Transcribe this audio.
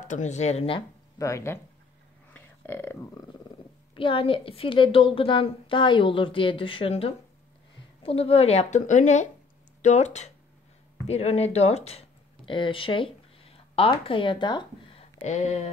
Yaptım üzerine böyle. Yani file dolgudan daha iyi olur diye düşündüm. Bunu böyle yaptım. Öne 4, bir öne 4 şey, arkaya da.